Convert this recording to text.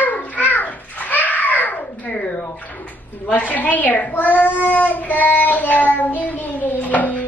Girl, wash your hair. What kind of do do do?